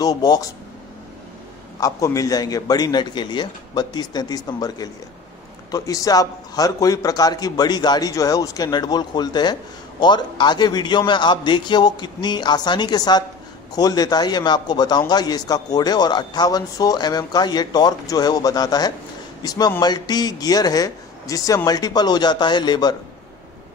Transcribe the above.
दो बॉक्स आपको मिल जाएंगे बड़ी नट के लिए, 32-33 नंबर के लिए। तो इससे आप हर कोई प्रकार की बड़ी गाड़ी जो है उसके नट बोल्ट खोलते हैं। और आगे वीडियो में आप देखिए वो कितनी आसानी के साथ खोल देता है, ये मैं आपको बताऊंगा। ये इसका कोड है और 5800 mm का ये टॉर्क जो है वो बनाता है। इसमें मल्टी गियर है जिससे मल्टीपल हो जाता है लेबर।